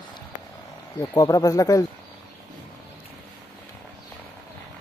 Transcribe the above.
एक कोपरा बसला काय.